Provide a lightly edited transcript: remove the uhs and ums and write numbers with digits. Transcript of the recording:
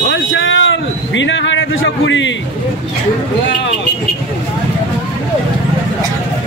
Wholesale বিনা হারে 220।